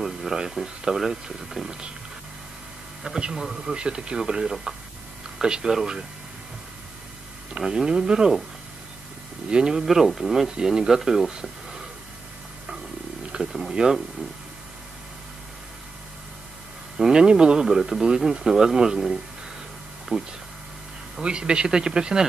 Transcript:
Вероятно, и составляется этот имидж. А почему вы все-таки выбрали рок в качестве оружия? А я не выбирал. Я не выбирал, понимаете, я не готовился к этому. У меня не было выбора, это был единственный возможный путь. Вы себя считаете профессиональным?